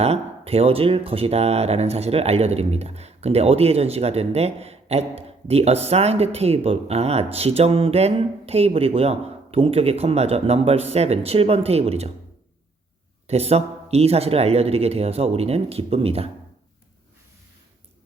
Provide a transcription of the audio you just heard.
되어질 것이다 라는 사실을 알려드립니다. 근데 어디에 전시가 된대? At the assigned table. 아, 지정된 테이블이고요. 동격의 컴마죠. Number 7, 7번 테이블이죠. 됐어? 이 사실을 알려드리게 되어서 우리는 기쁩니다.